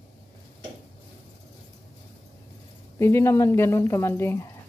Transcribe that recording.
Pwede naman ganun, kamanding.